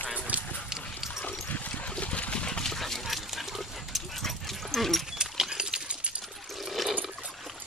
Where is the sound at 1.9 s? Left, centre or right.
Left.